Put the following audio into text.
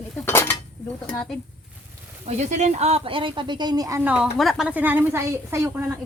Ito, luto natin. O, Jocelyn, oh, pairay pabigay ni ano. Wala pala si nanay mo, sa'yo ko na lang.